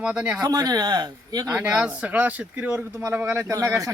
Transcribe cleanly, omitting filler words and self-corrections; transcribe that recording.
समाधानी आहात का? समाधान आहे, एक नंबर आणि आज सगळा शेतकरी वर्ग तुम्हाला बघायला, त्यांना काय?